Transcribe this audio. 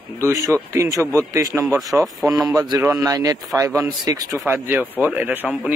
332 নম্বর shop, phone নম্বর 01985162504। এটা সম্পূর্ণ।